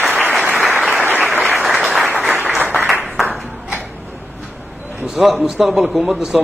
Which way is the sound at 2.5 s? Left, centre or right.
Right.